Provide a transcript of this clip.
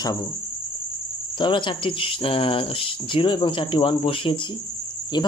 বসাবো। তো আমরা চারটি 0 এবং চারটি 1 বসিয়েছি। এবার।